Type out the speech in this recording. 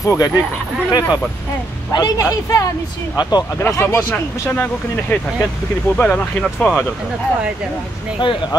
فوق هذيك دقيقة برك. وعلي نحي فيها ماشي. Attends, grâce à moi مش أنا نقول لك اني نحيتها، كانت بكري poubelle، أنا خي نطفوها درك. نطفوها دابا.